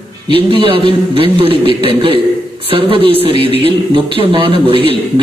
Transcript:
இந்தியாவின் விண்வெளி திட்டங்கள் சர்வதேச ரீதியில் முக்கியமான முறையில்.